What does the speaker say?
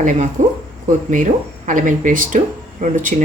కలేమాకు, కొత్తిమీర, అల్లం పేస్టు, 2 చిన్న.